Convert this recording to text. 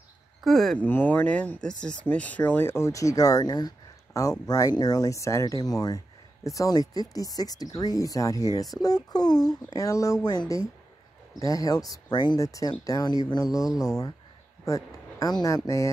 Good morning. This is Miss Shirley O.G. Gardner out bright and early Saturday morning. It's only 56 degrees out here. It's a little cool and a little windy. That helps bring the temp down even a little lower. But I'm not mad.